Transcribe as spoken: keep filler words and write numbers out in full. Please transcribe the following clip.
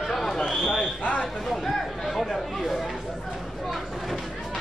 Ah, perdón. Hola, tío.